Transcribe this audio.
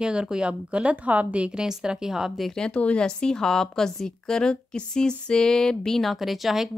अगर कोई आप गलत ख्वाब देख रहे हैं, इस तरह की ख्वाब देख रहे हैं, तो ऐसी ख्वाब का जिक्र किसी से भी ना करें, चाहे।